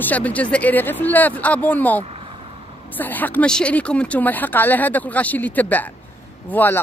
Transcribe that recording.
الشعب الجزائري غير في l'abonnement. بصح الحق ماشي عليكم أنتم، الحق على هذاك الغاشي اللي تبع. Voilà.